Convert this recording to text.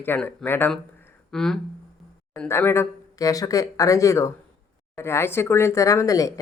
Madam. എന്താ madam, ക്യാഷൊക്കെ arrange ചെയ്തോ? ഒരാഴ്ചക്കുള്ളിൽ തരാമെന്നല്ലേ?